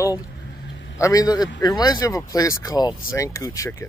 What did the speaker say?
I mean, it reminds me of a place called Zankou Chicken.